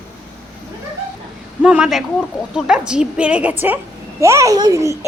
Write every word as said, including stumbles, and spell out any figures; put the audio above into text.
মামা দেখো ওর কতটা জিভ বেড়ে গেছে। এই ওই।